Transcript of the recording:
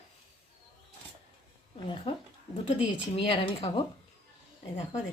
দেখো দুটো দিয়েছি, মেয়ে আর আমি খাবো। এই দেখো।